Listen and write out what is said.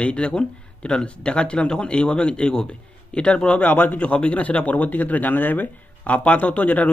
এইটা দেখুন, যেটা দেখাচ্ছিলাম তখন এইভাবে এগোবে। এটার প্রভাবে আবার কিছু হবে কিনা সেটা পরবর্তী ক্ষেত্রে জানা যাবে। আপাতত যেটা